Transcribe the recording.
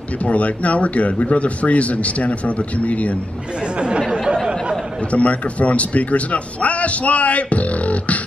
People were like, no, we're good. We'd rather freeze than stand in front of a comedian with a microphone, speakers, and a flashlight.